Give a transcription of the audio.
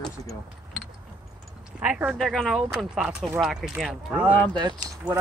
Years ago. I heard they're going to open Fossil Rock again. Really? That's what